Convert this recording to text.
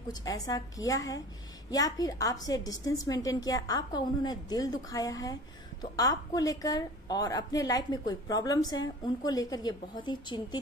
कुछ ऐसा किया है या फिर आपसे डिस्टेंस मेंटेन किया, आपका उन्होंने दिल दुखाया है, तो आपको लेकर और अपने लाइफ में कोई प्रॉब्लम्स हैं उनको लेकर ये बहुत ही चिंतित।